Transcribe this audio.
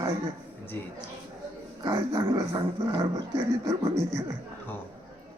जी. काय चांगलं सांगतो, हरभत चरित्र कोणी केलं? हो.